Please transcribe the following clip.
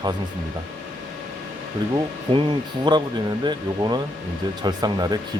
가승수입니다. 그리고 09라고 되어 있는데 요거는 이제 절삭날의